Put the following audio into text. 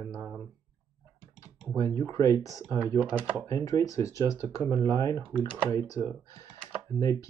When you create your app for Android. So it's just a command line. We'll create an